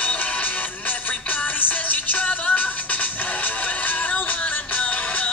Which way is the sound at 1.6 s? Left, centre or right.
Left.